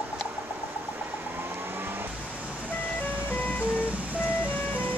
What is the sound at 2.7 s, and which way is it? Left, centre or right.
Ice cream truck, left.